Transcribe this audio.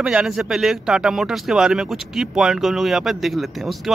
में जाने से पहले टाटा मोटर्स के बारे में कुछ की पॉइंट को हम लोग यहाँ पर देख लेते हैं। उसके